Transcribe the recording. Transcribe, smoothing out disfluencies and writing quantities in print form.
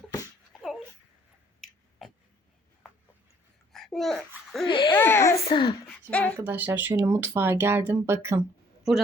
Asaf. Şimdi arkadaşlar şöyle mutfağa geldim. Bakın.